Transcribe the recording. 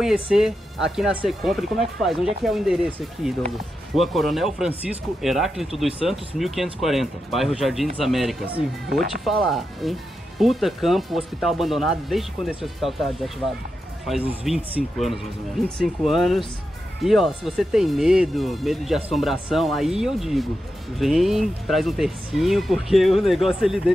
Conhecer aqui na C Company, como é que faz? Onde é que é o endereço aqui, Douglas? Rua Coronel Francisco Heráclito dos Santos, 1540, bairro Jardim das Américas. E vou te falar, um puta campo, hospital abandonado. Desde quando esse hospital tá desativado? Faz uns 25 anos, mais ou menos. 25 anos. E ó, se você tem medo de assombração, aí eu digo, vem, traz um tercinho, porque o negócio ali dentro.